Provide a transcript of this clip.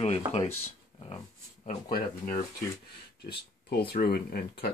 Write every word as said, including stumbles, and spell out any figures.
Really in place. Um, I don't quite have the nerve to just pull through and, and cut.